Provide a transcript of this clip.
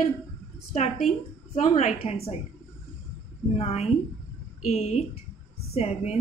Starting from right hand side. 9, 8, 7.